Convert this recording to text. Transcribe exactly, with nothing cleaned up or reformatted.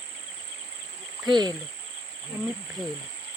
Pelo, emi pelo.